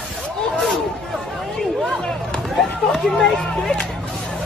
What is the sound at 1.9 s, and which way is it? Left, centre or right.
Chop, centre.